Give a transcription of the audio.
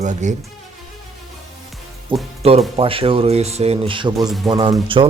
বিভাগের উত্তর পাশেও রয়েছেন সবুজ বনাঞ্চল।